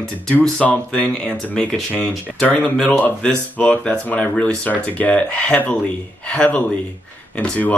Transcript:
To do something and to make a change. During the middle of this book, that's when I really started to get heavily, heavily into